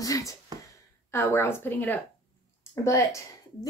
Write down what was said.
Where I was putting it up. But